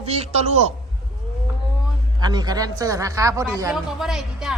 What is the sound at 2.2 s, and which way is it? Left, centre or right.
Speech, centre.